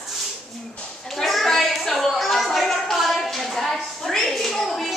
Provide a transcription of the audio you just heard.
Price is Right, so I'll tell you about our product. Three people will be.